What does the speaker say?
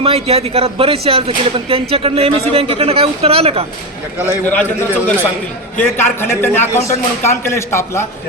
माहिती अधिकारात बरेचसे अर्ज केले, पण त्यांच्याकडनं MSC बँकेकडनं काय उत्तर आलं का? एकालाही उत्तर दिलेलं राजेंद्र चौधरी नाही. सांगतील. हे कारखान्यात त्यांनी अकाउंटंट म्हणून काम केले स्टाफला.